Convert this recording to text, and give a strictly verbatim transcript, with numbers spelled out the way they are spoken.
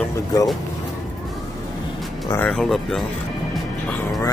To go. All right, hold up, y'all. All right.